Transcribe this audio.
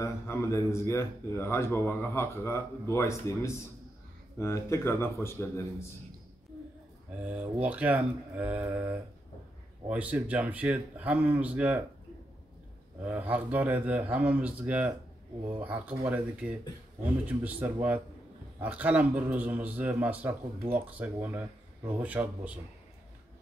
Hammalaringizga Haj boboga haqqiga duo istaymiz. Tekrardan xush keldingiz. Voqean Oysib Jamshid hammamizga haqdor edi, hammamizga haqqi bor ediki, uning uchun bizlar boyad aqallan bir ro'zimizni masraf qilib duo qilsak, uni ruhi shod bo'lsin.